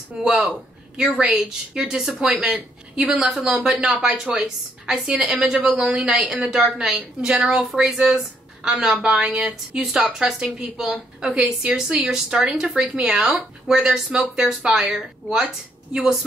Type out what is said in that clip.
Whoa. Your rage, your disappointment. You've been left alone, but not by choice. I see an image of a lonely night in the dark night. General phrases. I'm not buying it. You stop trusting people. Okay, seriously, you're starting to freak me out. Where there's smoke, there's fire. What? You will